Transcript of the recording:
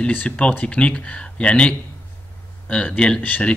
Les supports techniques يعني ديال الشركة.